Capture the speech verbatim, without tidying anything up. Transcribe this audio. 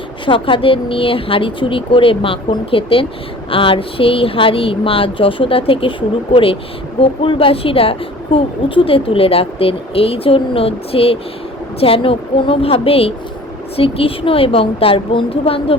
সখাদের নিয়ে হাঁড়ি চুরি করে মাখন খেতেন, আর সেই হাঁড়ি মা যশোদা থেকে শুরু করে গোকুলবাসীরা খুব উঁচুতে তুলে রাখতেন, এই জন্য যে যেন কোনোভাবেই শ্রীকৃষ্ণ এবং তার বন্ধুবান্ধব।